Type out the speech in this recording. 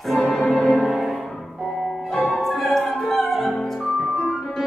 (no speech)